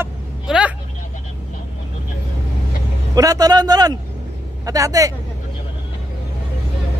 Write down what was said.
Udah? Udah turun, turun. Hati-hati.